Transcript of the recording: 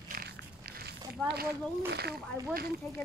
If I was only poop, I wouldn't take it.